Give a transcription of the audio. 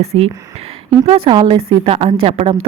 ఇంకా చాలే సీత అని చెప్పడంతో.